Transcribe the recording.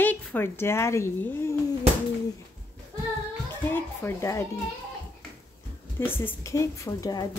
Cake for Daddy. Yay. Cake for Daddy. This is cake for Daddy.